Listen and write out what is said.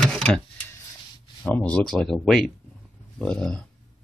Almost looks like a weight, but.